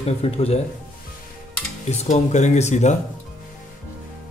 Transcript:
में फिट हो जाए। इसको हम करेंगे सीधा।